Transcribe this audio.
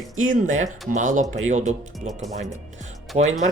І не мало періоду блокування.